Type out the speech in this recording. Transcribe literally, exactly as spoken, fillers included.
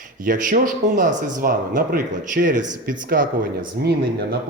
Якщо ж у нас із вами, наприклад, через підскакування змінення напруги,